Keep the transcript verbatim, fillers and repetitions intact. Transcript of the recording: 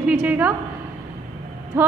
लीजिएगा।